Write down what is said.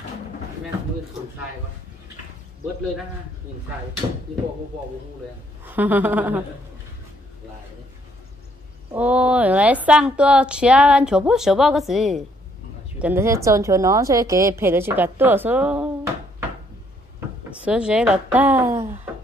Mẹ mới sủng sai quá. Bớt lên đó ha, nhìn sai. Đi bộเลย Ôi, lại sang tua chia ăn chỗ bố số bao cái gì? Chẳng thể tròn chỗ nó sẽ cái phải là chỉ cả tua số. Số dễ là ta.